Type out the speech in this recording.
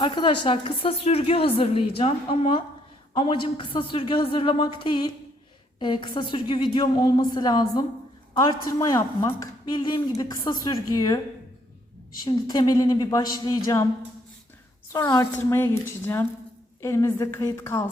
Arkadaşlar kısa sürgü hazırlayacağım ama amacım kısa sürgü hazırlamak değil. Kısa sürgü videom olması lazım. Artırma yapmak. Bildiğim gibi kısa sürgüyü şimdi temelini bir başlayacağım. Sonra artırmaya geçeceğim. Elimizde kayıt kalsın.